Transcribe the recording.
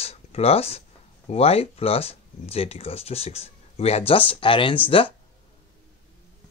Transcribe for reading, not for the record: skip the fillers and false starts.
Plus y plus z equals to 6. We have just arranged the